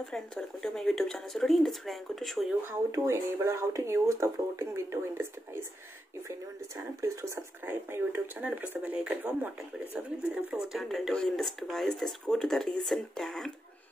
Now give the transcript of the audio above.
Friends, welcome to my YouTube channel. So today in this video I am going to show you how to enable or how to use the floating window in this device. If you're new in this channel, please do subscribe my YouTube channel and press the bell icon for more tech videos. So enable the floating window in this device, just go to the recent tab.